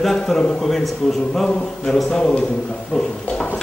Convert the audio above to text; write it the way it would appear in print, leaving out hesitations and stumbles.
Редактора Буковинського журналу Мирослава Лазурука. Прошу.